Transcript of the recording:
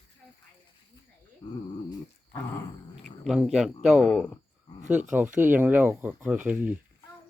หลังจากเจ้า ซื้อข้าวซื้อหยังแล้ว ข้อยก็สิ